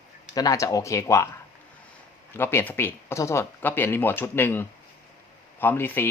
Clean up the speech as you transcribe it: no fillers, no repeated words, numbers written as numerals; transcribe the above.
ก็น่าจะโอเคกว่า ก็เปลี่ยน speed โทษโทษก็เปลี่ยนรีโมทชุดหนึ่ง พร้อมรีซี